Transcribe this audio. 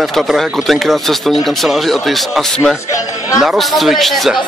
V Tatrách jako tenkrát cestovní kanceláři Otis a jsme na rozcvičce.